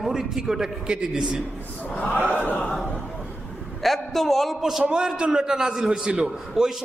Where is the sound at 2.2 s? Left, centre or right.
Right.